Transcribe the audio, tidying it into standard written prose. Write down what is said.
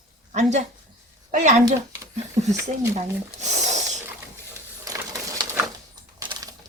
앉아. 빨리 앉아. 우리 쌤이 나니.